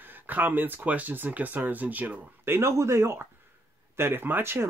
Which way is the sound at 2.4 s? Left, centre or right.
Right.